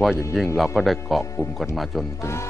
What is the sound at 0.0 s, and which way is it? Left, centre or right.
Speech, centre.